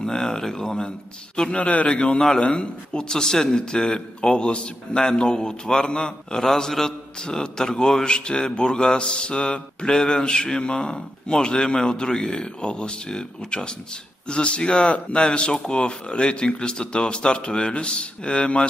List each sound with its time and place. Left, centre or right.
0.0 s speech: centre
1.6 s a man's voice: left
9.9 s a man's voice: centre